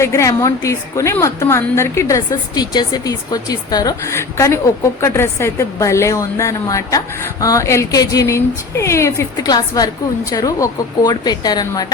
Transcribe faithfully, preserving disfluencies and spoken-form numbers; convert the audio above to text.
దగ్గర అమౌంట్ తీసుకుని మొత్తం అందరికి డ్రెస్సెస్ టీచర్సే తీసుకొచ్చి ఇస్తారు. కానీ ఒక్కొక్క డ్రెస్ అయితే భలే ఉందన్నమాట. ఎల్కేజీ నుంచి ఫిఫ్త్ క్లాస్ వరకు ఉంచారు. ఒక్కొక్క కోడ్ పెట్టారనమాట.